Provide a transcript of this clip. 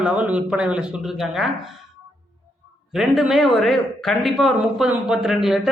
Level விற்பனை விலை சொல்லியிருக்காங்க. ரெண்டுமே ஒரு கண்டிப்பாக ஒரு 30-32 லிட்டர்.